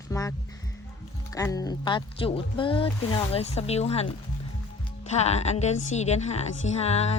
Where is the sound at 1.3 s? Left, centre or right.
Centre.